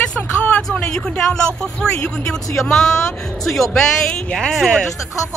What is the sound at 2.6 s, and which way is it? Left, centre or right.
Speech, centre.